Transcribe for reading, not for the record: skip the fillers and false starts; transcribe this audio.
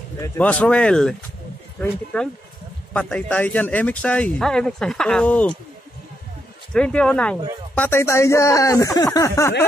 Boss Roel. 2012? Patay tayo dyan. MXI. Ah, MXI. Oo. 2009. Patay tayo dyan.